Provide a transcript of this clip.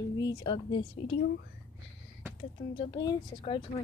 Reads of this video. Hit the thumbs up button, subscribe to my